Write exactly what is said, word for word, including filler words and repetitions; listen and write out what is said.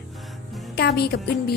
กาบีกับอึนบี